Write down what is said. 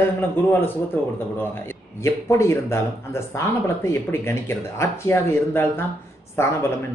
கிரகங்களும் குருவால சுபத்துவப்படுத்தப்படுவாங்க. எப்படி இருந்தாலும் அந்த ஸ்தான பலத்தை எப்படி கணிக்கிறது? ஆட்சியாக இருந்தால்தான் ஸ்தான பலம்.